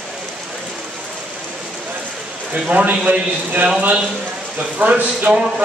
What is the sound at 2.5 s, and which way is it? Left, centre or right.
A man's voice, right.